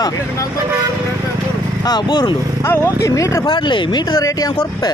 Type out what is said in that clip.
ಹಾಂ, ಬೂರುಂಡು. ಹಾಂ, okay, metre ಪಾಡ್ಲೆ, metre rate ಏನು ಕೊರ್ಪೆ.